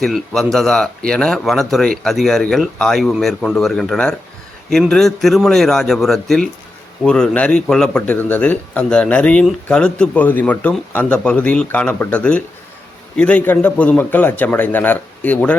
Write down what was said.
வந்ததா என வனத்துறை அதிகாரிகள் ஆய்வு மேற்கொண்டு வருகின்றனர். இன்று திருமலைராஜபுரத்தில் ஒரு நரி கொல்லப்பட்டிருந்தது. அந்த நரியின் கழுத்து பகுதி மட்டும் அந்த பகுதியில் காணப்பட்டது. இதை கண்ட பொதுமக்கள் அச்சமடைந்தனர்.